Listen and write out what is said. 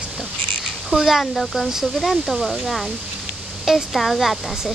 Jugando con su gran tobogán, esta gata se